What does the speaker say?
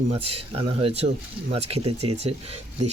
মাছ আনা হয়েছে, মাছ খেতে চেয়েছে।